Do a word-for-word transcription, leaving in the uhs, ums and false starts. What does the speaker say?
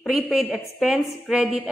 Prepaid expense, credit.